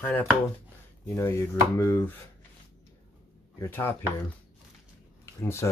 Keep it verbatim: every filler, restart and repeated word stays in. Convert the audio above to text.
Pineapple, you know, you'd remove your top here. And so